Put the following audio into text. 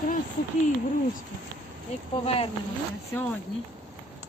Якраз такі игрушки. Як повернемося сьогодні.